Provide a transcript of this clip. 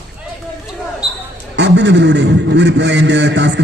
അഭിനവിലൂടെ ഒരു point task.